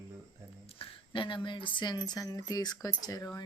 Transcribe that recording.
నిన్న మెడిసిన్స్ అన్నీ తీసుకొచ్చారు.